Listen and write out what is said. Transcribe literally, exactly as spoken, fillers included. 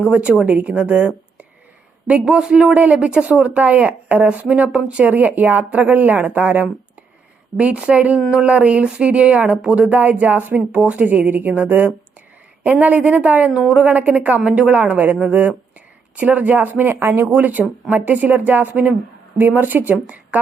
പങ്കുവച്ചുകൊണ്ടിരിക്കുന്നത്. Big ബോസിലൂടെ ലഭിച്ച സുഹൃത്തായ റസ്മിനൊപ്പം ചെറിയ യാത്രകളിലാണ് താരം. ബീച്ച് സൈഡിൽ നിന്നുള്ള റീൽസ് വീഡിയോയാണ് പുതുതായി ജാസ്മിൻ പോസ്റ്റ് ചെയ്തിരിക്കുന്നത്. എന്നാൽ ഇതിന് താഴെ നൂറുകണക്കിന് കമന്റുകളാണ് വരുന്നത്. ചിലർ ജാസ്മിനെ അനുകൂലിച്ചും മറ്റ് ചിലർ ജാസ്മിനെ വിമർശിച്ചും.